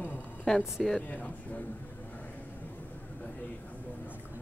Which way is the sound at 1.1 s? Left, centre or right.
Left.